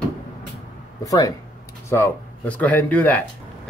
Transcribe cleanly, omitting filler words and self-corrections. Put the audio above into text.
the frame. So let's go ahead and do that.